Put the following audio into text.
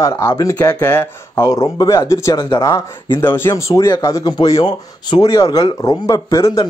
அப்படின்னு கேட்க அவர் ரொம்பவே அதிர்ச்சி அடைஞ்சாராம். இந்த விஷயம் சூர்யா காதுக்கும் போயும் சூர்யா அவர்கள் ரொம்ப பெருந்த.